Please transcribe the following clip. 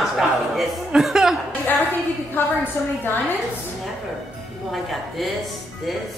This. You ever think you could cover in so many diamonds? Never. Well, I got this, this.